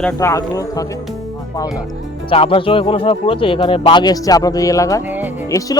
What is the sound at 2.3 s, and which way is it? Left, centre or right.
A man's voice, left.